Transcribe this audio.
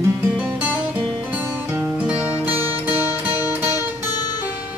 (no speech)